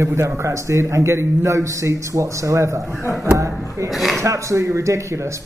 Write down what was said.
Liberal Democrats did, and getting no seats whatsoever. It's absolutely ridiculous.